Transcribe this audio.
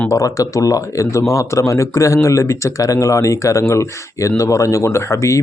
ബറക്കത്തുള്ള, എന്തുമാത്രം അനുഗ്രഹങ്ങൾ ലഭിച്ച കരങ്ങളാണ് ഈ കരങ്ങൾ എന്ന് പറഞ്ഞുകൊണ്ട്.